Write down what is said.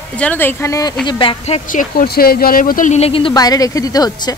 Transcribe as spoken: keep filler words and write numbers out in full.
জানো তো এখানে এই যে bag tag check করছে, জলের বোতল নিলে কিন্তু বাইরে রেখে দিতে হচ্ছে।